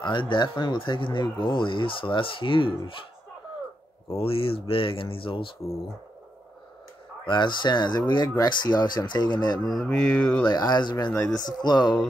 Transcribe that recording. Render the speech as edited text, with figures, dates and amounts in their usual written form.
I definitely will take a new goalie, so that's huge. Goalie is big and he's old school. Last chance. If we get Gretzky, obviously I'm taking it. Lemieux, like Yzerman, like this is close.